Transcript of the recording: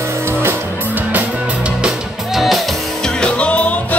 Do you